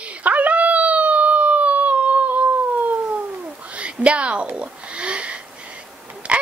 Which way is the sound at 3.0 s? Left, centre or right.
Right.